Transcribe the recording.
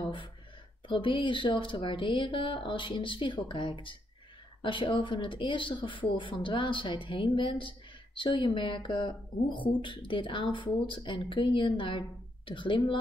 Probeer jezelf te waarderen als je in de spiegel kijkt. Als je over het eerste gevoel van dwaasheid heen bent, zul je merken hoe goed dit aanvoelt en kun je naar de glimlach.